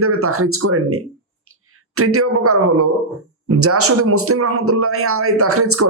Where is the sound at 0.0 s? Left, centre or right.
Right.